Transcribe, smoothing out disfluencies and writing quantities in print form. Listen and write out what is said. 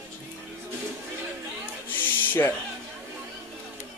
Shit.